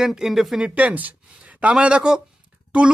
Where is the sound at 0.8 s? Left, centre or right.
Right.